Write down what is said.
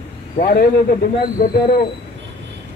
వారు ఏదైతే డిమాండ్ పెట్టారో.